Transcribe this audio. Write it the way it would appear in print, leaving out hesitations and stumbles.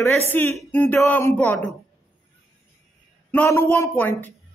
Resi ndị mba ọdọ n'ọnụ 1.